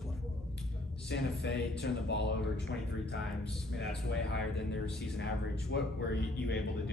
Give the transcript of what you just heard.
Play. Santa Fe turned the ball over 23 times. I mean, that's way higher than their season average. What were you able to do?